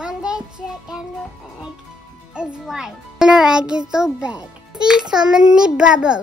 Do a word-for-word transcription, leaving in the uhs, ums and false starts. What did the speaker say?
One day chick and her egg is white. And her egg is so big. See so many bubbles.